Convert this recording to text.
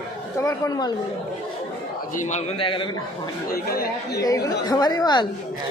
তোমার কোন মালগুলো? জি, মালগুলো দেখা গেল। এইগুলো তোমারই মাল?